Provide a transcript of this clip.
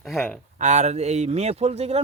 হ্যাঁ। আর এই মেয়ে ফুল যেগুলো।